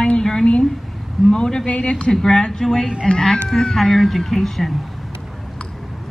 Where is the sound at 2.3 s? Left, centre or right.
Left.